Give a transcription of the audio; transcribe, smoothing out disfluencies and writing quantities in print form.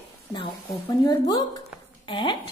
Now open your book and